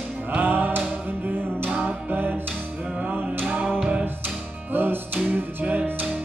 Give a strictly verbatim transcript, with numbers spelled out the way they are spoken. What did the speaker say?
I've been doing my best, running out west, close to the chest.